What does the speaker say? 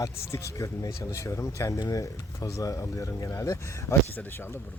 Artistik görünmeye çalışıyorum. Kendimi poza alıyorum genelde. Ama kimse de şu anda burada.